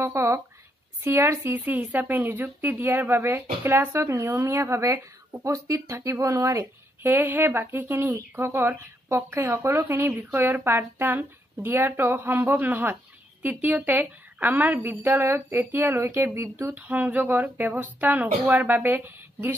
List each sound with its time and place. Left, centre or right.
0.0 s speech: right
7.0 s a woman's voice: right
16.7 s speech: right